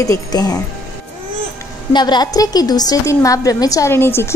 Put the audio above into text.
देखते हैं। नवरात्र के दूसरे दिन माँ ब्रह्मचारिणी जी की।